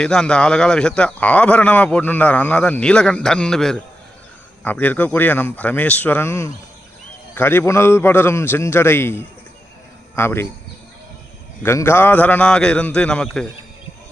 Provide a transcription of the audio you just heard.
செய்து அந்த ஆலகால விஷத்தை ஆபரணமாக போட்டுட்டார். அதனால தான் நீலகண்டன்னு பேர். அப்படி இருக்கக்கூடிய நம் பரமேஸ்வரன் கரிபுனல் படரும் செஞ்சடை, அப்படி கங்காதரனாக இருந்து நமக்கு